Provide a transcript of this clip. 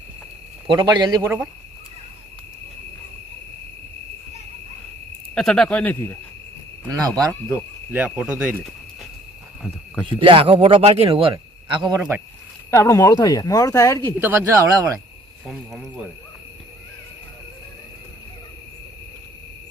Photo પાડ, જલ્દી photo પાડ. એ ચડા કોઈ નહીં થઈ રે. ના ના, ઉભા રહો. જો લે, આ ફોટો જોઈ લે. હા તો કશું. એટલે આખો ફોટો પાડ કે ને ઉભો રે, આખો ફોટો પાડ. એ આપણું મોડું થાય યાર. મોડું થાય યાર કી. એ તો પાછો આવડે આવડે. હમ હમ બોલે.